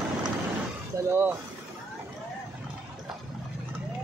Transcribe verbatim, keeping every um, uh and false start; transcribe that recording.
चलो।